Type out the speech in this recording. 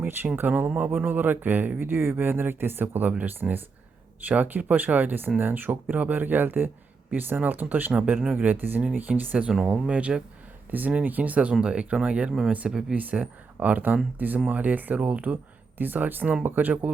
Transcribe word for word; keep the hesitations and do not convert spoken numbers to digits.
İçin kanalıma abone olarak ve videoyu beğenerek destek olabilirsiniz. Şakir Paşa ailesinden şok bir haber geldi. Birsen Altuntaş'ın haberine göre dizinin ikinci sezonu olmayacak. Dizinin ikinci sezonda ekrana gelmeme sebebi ise artan dizi maliyetleri oldu. Dizi açısından bakacak olursak.